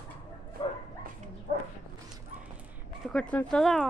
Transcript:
Tô cortando toda hora.